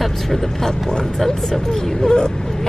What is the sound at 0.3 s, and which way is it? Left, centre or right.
Speech, centre.